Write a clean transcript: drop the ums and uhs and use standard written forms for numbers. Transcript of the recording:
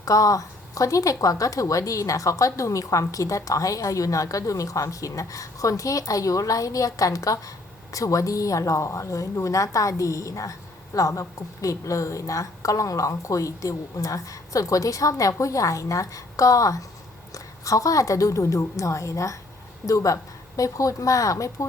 ก็คนที่เด็กกว่าก็ถือว่าดีนะเขาก็ดูมีความคิดได้ต่อให้อายุน้อยก็ดูมีความคิดนะคนที่อายุไล่เลี่ยกันก็ ถือว่าดีอะหล่อเลยดูหน้าตาดีนะหล่อแบบกรุบกริบเลยนะก็ลองคุยดูนะส่วนคนที่ชอบแนวผู้ใหญ่นะก็ เขาก็อาจจะดูดุๆหน่อยนะ ดูแบบไม่พูดมากไม่พูด